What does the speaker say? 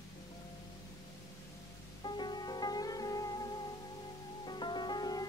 (no speech)